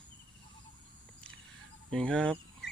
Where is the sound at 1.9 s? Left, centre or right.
Centre.